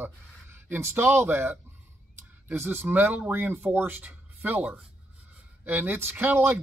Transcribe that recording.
install that is this metal reinforced filler. And it's kind of like